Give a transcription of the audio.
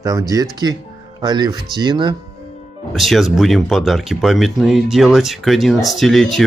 Там детки, Алевтина. Сейчас будем подарки памятные делать к 11-летию.